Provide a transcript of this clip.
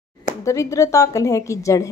दरिद्रता कलह की जड़ है।